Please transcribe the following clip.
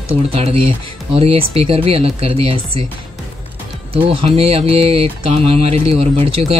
तोड़ ताड़ दिए और ये स्पीकर भी अलग कर दिया इससे। तो हमें अब ये एक काम हमारे लिए और बढ़ चुका।